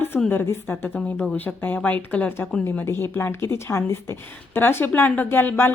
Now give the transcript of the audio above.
सुंदर दिसतात. तर तुम्ही बघू शकता, या व्हाईट कलरच्या कुंडीमध्ये हे प्लांट किती छान दिसते. तर असे प्लांट.